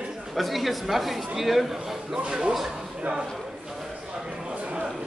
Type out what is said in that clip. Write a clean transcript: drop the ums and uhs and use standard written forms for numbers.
Was ich jetzt mache, ich gehe los.